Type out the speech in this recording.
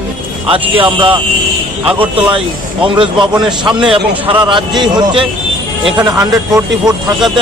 আজকে আমরা আগরতলায় কংগ্রেস ভবনের সামনে এবং সারা রাজ্যেই হচ্ছে, এখানে 144 থাকাতে।